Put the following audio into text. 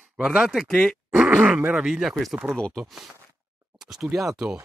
Guardate che meraviglia questo prodotto, studiato.